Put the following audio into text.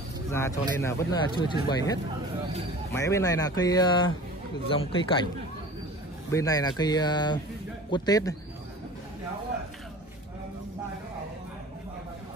Ra cho nên là vẫn chưa trưng bày hết. Máy bên này là cây dòng cây cảnh, bên này là cây quất Tết đây.